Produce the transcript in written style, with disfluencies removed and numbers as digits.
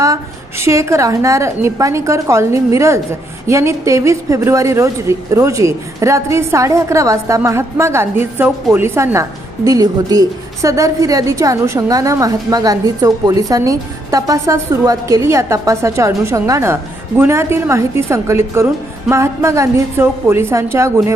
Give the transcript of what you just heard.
शेख, राहणार निपाणीकर कॉलनी, मिरज यांनी 23 फेब्रुवारी रोजी रात्री 11:30 वाजता महात्मा गांधी चौक पोलिसांना दिली होती. सदर फिर्यादीच्या अनुषंगानं महात्मा गांधी चौक पोलिसांनी तपासास सुरुवात केली. या तपासाच्या अनुषंगानं गुन्ह्यातील माहिती संकलित करून महात्मा गांधी चौक पोलिसांच्या गुन्हे